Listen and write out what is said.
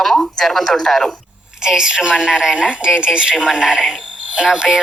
జరుపుతుంటారు. జై శ్రీమన్నారాయణ, జై జై శ్రీమన్నారాయణ. నా పేరు.